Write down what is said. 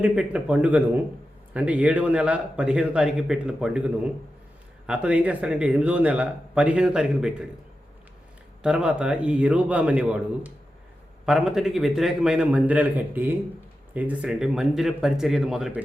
పెట్టిన పండుగను, అంటే 7వ నెల 15వ తారీఖు పెట్టిన పండుగను అతను ఏం చేస్తాడంటే 8వ నెల 15వ తారీఖున పెట్టాడు. తర్వాత ఈ యెరోబాము అనేవాడు పరమతండ్రికి వ్యతిరేకమైన మందిరాలు కట్టి ఏం చేస్తాడంటే మందిర పరిచర్యను మొదలుపెట్టాడు.